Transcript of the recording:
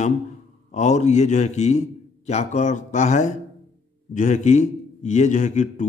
और ये जो है कि क्या करता है, जो है कि ये जो है कि 2।